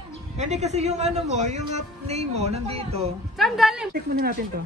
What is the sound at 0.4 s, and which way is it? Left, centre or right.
Speech, centre.